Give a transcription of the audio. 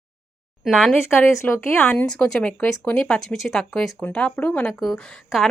Non veg కర్రీస్లోకి onions కొంచెం ఎక్కువ వేసుకొని పచ్చిమిర్చి తక్కువ వేసుకుంటా. అప్పుడు మనకు కారం.